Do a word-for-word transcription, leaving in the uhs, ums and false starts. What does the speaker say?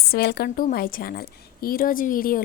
Welcome to my channel. ఈరోజు video.